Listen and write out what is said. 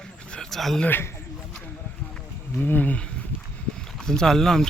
चाललोय. अजून चाललो आमच्या.